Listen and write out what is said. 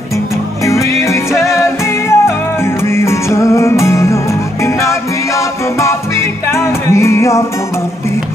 You really turn me on. You really turn me on. You knock me off of my feet. Me off of my feet.